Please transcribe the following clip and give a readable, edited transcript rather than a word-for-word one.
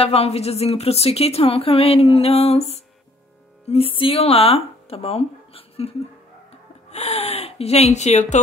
Gravar um videozinho pro TikTok, meninas. Me sigam lá, tá bom? Gente, eu tô